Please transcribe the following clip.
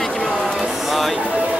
いきます。はい。